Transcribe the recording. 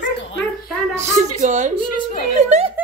She's gone. She's gone. She's running.